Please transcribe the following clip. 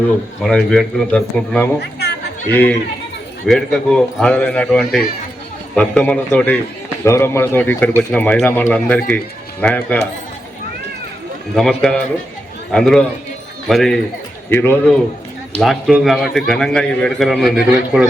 మనం ఈ వేడుకను జరుపుకుంటున్నాము. ఈ వేడుకకు హాజరైనటువంటి బతుకమ్మలతోటి, గౌరమ్మలతోటి ఇక్కడికి వచ్చిన మహిళామణులందరికీ నా యొక్క నమస్కారాలు. అందులో మరి ఈరోజు లాస్ట్ రోజు కాబట్టి ఘనంగా ఈ వేడుకలను నిర్వహించుకోవడం.